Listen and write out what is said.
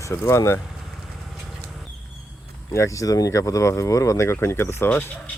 Siodłane. Jak Ci się, Dominika, podoba wybór? Ładnego konika dostałaś?